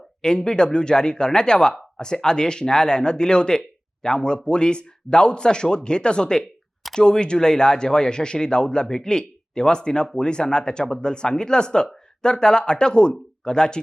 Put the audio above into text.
NBW जारी करण्यात यावा असे आदेश न्यायालयानं दिले होते. त्यामुळं पोलीस दाऊदचा शोध घेतच होते. 24 जुलैला जेव्हा यशश्री दाऊदला भेटली तेव्हाच तिनं पोलिसांना त्याच्याबद्दल सांगितलं असतं तर त्याला अटक होऊन कदाचित.